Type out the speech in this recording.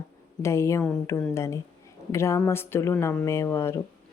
దయ్యం ఉంటుందని గ్రామస్తులు నమ్మేవారు.